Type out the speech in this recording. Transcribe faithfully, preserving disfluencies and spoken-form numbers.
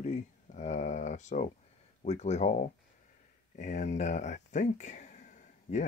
Uh, so, weekly haul, and uh, I think, yeah.